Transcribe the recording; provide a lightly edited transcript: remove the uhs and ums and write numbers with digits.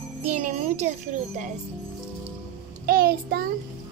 Tiene muchas frutas. Esta.